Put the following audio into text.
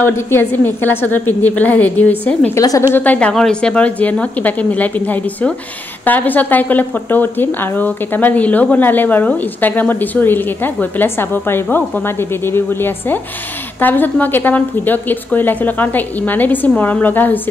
অদিতি আজি মেখেলা চাদৰ পিন্ধি পেলাই ৰেডি হৈছে। মেখেলা চাদৰযোৰ তাই ডাঙৰ হৈছে বাৰু, যিয়ে নহওক কিবাকৈ মিলাই পিন্ধাই দিছোঁ। তাৰপিছত তাই ক'লে ফটো উঠিম আৰু কেইটামান ৰিলো বনালে বাৰু। ইনষ্টাগ্ৰামত দিছোঁ ৰিলকেইটা, গৈ পেলাই চাব পাৰিব, উপমা দেৱী দেৱী বুলি আছে। তাৰপিছত মই কেইটামান ভিডিঅ' ক্লিপছ কৰি ৰাখিলোঁ, কাৰণ তাই ইমানেই বেছি মৰম লগা হৈছিল।